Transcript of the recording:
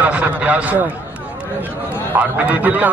और विजय के लिए।